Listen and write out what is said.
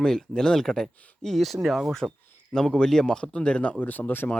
നിലനിൽക്കട്ടെ. ഈ ഈസ്റ്ററിന്റെ ആഘോഷം നമുക്ക് വലിയ മഹത്വം തരുന്ന ഒരു സന്തോഷമാണ്.